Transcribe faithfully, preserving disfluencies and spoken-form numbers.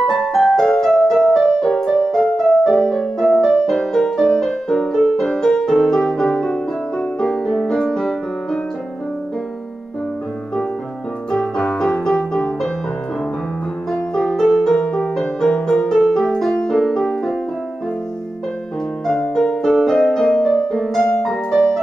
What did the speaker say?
(no speech)